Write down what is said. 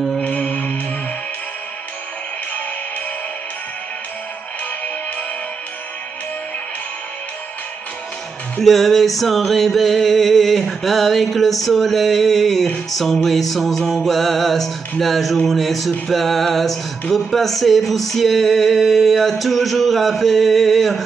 Lever sans réveil, avec le soleil, sans bruit, sans angoisse, la journée se passe, repasser poussière, y a toujours à faire.